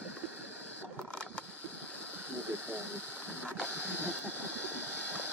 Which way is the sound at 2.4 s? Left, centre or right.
Right.